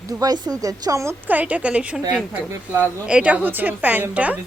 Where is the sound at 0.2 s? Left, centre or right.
Right.